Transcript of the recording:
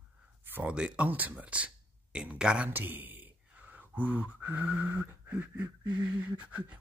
For the ultimate in guarantee.